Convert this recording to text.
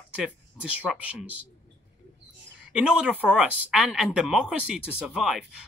Disruptions. In order for us and democracy to survive,